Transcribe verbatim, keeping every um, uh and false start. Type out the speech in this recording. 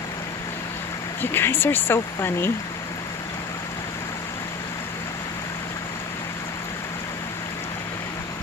You guys are so funny.